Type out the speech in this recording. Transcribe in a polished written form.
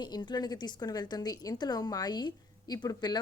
ఇంట్లోనికి తీసుకుని వెళ్తుంది. ఇంతలో మాయి ఇప్పుడు పిల్ల.